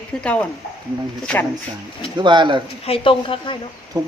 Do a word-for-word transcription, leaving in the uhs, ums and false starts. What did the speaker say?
คือเก่าอั่น กำลังเฮ็ดกำลังสร้างคือว่าล่ะ ให้ตรงคักให้เนาะ ทุก